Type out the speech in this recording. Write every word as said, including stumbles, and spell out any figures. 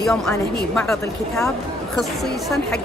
اليوم أنا هني بمعرض الكتاب خصيصا حق.